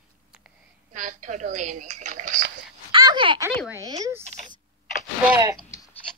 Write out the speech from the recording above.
Not totally anything else. Okay, anyways. There.